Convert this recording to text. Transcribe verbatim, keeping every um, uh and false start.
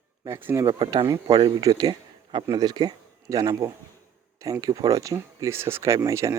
ভ্যাকসিনের ব্যাপারটা আমি পরের ভিডিওতে আপনাদেরকে জানাবো। Thank you for watching, please subscribe my channel.